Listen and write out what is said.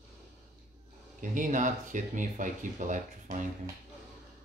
Can he not hit me if I keep electrifying him?